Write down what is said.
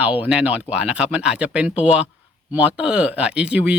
เอาแน่นอนกว่านะครับ มันอาจจะเป็นตัวมอเตอร์EGV